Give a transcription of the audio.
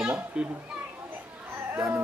Ma. Daan.